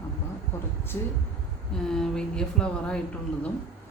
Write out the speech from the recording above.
അപ്പോൾ കുറച്ച് വലിയ ഫ്ലവറായിട്ടുള്ളതും.